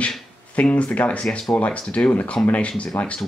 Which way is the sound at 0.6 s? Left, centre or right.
Left.